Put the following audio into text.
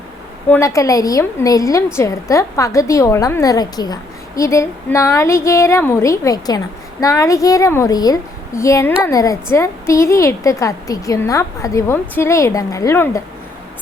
ഉണക്കലരിയും നെല്ലും ചേർത്ത് പകുതിയോളം നിറയ്ക്കുക. ഇതിൽ നാളികേരമുറി വെക്കണം. നാളികേരമുറിയിൽ എണ്ണ നിറച്ച് തിരിയിട്ട് കത്തിക്കുന്ന പതിവും ചിലയിടങ്ങളിലുണ്ട്.